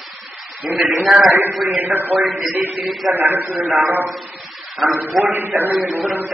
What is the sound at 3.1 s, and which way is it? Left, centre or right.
Speech, right.